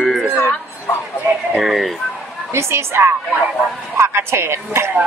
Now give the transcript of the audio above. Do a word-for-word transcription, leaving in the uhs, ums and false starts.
Hey. This is a ผักกระเฉด.